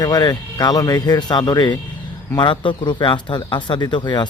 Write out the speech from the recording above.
একেবারে কালো মেঘের চাদরে মারাত্মক রূপে আচ্ছাদিত হয়ে আছে।